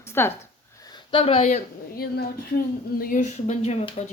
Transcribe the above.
Start. Dobra, już będziemy wchodzić.